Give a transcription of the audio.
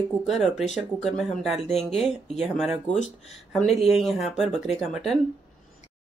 Cooker और pressure cooker में हम डाल देंगे ये हमारा गोश्त। हमने लिया यहाँ पर बकरे का मटन।